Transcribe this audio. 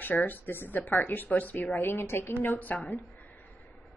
This is the part you're supposed to be writing and taking notes on.